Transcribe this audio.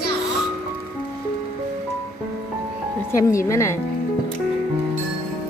Xem nhìn cái này.